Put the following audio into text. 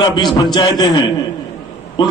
20 पंचायतें हैं, उन।